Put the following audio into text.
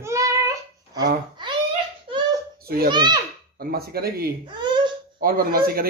हाँ सुइया दे, बदमाशी करेगी और बदमाशी करेगी।